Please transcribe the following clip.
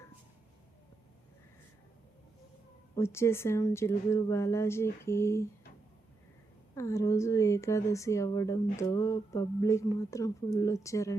వచ్చేసాం చిలుకూరు బాలాజీకి. ఆ రోజు ఏకాదశి అవ్వడంతో పబ్లిక్ మాత్రం ఫుల్ వచ్చారండి.